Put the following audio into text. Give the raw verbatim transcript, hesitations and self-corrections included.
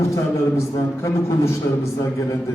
Muhtarlarımızdan, kamu kuruluşlarımızdan gelen